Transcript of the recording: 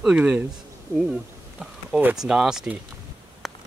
Look at this. Ooh. Oh, it's nasty.